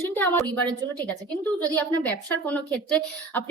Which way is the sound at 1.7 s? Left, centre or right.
Centre.